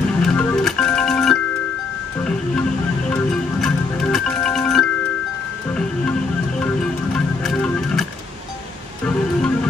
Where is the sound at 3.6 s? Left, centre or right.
Centre.